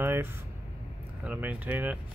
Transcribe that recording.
Knife, how to maintain it.